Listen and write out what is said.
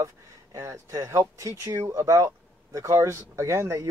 To help teach you about the cars, again, that you